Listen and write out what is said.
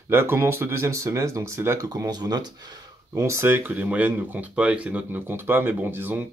Là commence le deuxième semestre, donc c'est là que commencent vos notes. On sait que les moyennes ne comptent pas et que les notes ne comptent pas, mais bon, disons